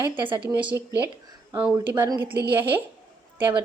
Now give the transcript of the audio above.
त्यासाठी मी अशी एक प्लेट उलटी मारून घेतलेली आहे. त्यावर.